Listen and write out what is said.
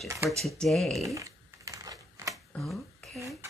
For today. Okay.